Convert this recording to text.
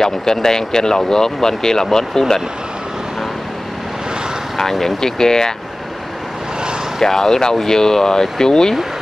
Dòng kênh đen trên lò gốm, bên kia là bến Phú Định. Những chiếc ghe chở đâu dừa chuối.